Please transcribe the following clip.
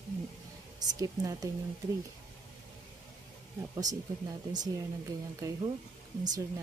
Skip natin yung 3. Tapos ikot natin si yarn ng ganyan kay hook. Insert.